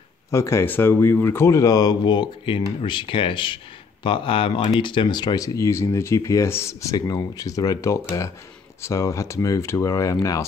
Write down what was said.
Okay, so we recorded our walk in Rishikesh, but I need to demonstrate it using the GPS signal, which is the red dot there. So I've had to move to where I am now.